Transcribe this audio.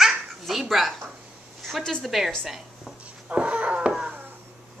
Zebra. What does the bear say?